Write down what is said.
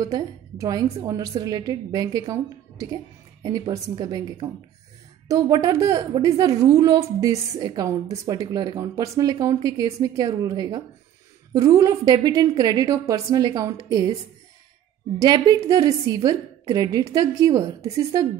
होता है, drawings, honour से related, bank account, ठीक है, any person का bank account. तो what is the rule of this account, this particular account? Personal account के case में क्या rule रहेगा? Rule of debit and credit of personal account is debit the receiver, credit the giver. This is the